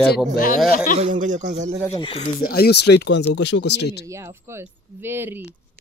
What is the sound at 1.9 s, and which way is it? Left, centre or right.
Speech, left.